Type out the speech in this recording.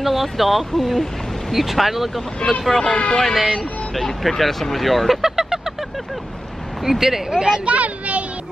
The lost dog who you try to look for a home for, and then that you pick out of someone's yard. We did it. We got it.